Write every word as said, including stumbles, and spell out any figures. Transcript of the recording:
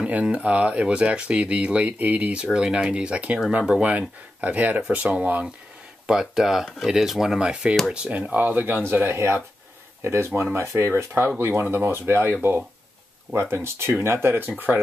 And uh, it was actually the late eighties, early nineties. I can't remember when. I've had it for so long. But uh, it is one of my favorites. And all the guns that I have, it is one of my favorites. Probably one of the most valuable weapons too. Not that it's incredible.